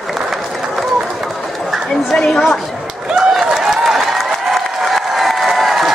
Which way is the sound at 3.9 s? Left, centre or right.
Centre.